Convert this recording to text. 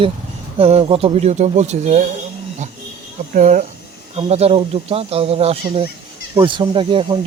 গত ভিডিওতে বলছি যে আপনার আমরা যারা উদ্যোক্তা তাদের আসলে পরিশ্রমটাকে এখন।